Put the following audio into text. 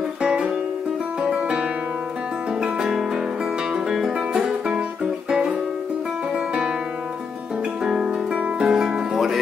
Moo.